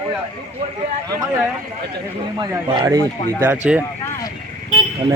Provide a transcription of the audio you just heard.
પાડી લીધા છે. અને.